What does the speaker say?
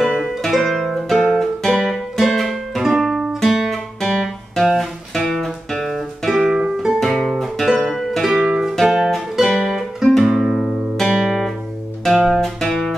(no speech)